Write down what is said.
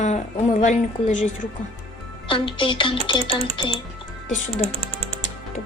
Умивальнику лежить рука. Там ти, там ти, там ти. Ти сюди.